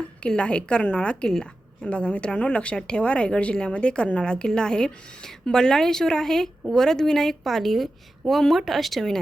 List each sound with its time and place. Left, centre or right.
0.3 s a woman's voice: left; by 9.1 s centre